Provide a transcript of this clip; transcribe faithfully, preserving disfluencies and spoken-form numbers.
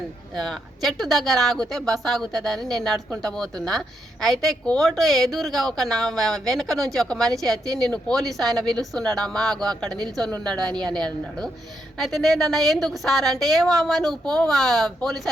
ఆ, చెట్టు దగ్గర ఆగితే బస్ ఆగుతుందని నేను నడుచుకుంటూ పోతున్నా. అయితే కోర్టు ఎదురుగా ఒక నా వెనక నుంచి ఒక మనిషి వచ్చి, నిన్ను పోలీస్ ఆయన పిలుస్తున్నాడు అమ్మా, ఆగు అక్కడ నిల్చొని ఉన్నాడు అని అని అన్నాడు. అయితే నేను అన్నా, ఎందుకు సార్ అంటే, ఏమో అమ్మా నువ్వు పోవా పోలీస్.